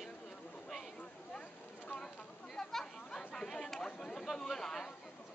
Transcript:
Så går vi ud og leger.